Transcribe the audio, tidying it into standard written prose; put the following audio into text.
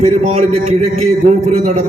പെരുമാളിന്റെ കിഴക്കേ ഗോപുരനട.